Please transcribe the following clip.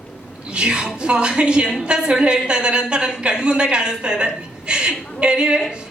ಯಪ್ಪ, ಎಂತ ಸುಳ್ಳು ಹೇಳ್ತಾ ಇದಾರೆ ಅಂತ ನನ್ನ ಕಣ್ಮುಂದೆ ಕಾಣಿಸ್ತಾ ಇದೆ. ಎನಿವೆ.